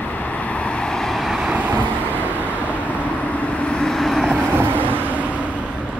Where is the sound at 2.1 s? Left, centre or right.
Right.